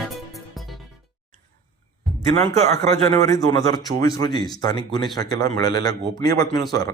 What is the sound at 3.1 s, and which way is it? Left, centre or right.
Speech, centre.